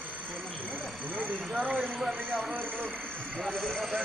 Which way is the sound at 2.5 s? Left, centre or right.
Right.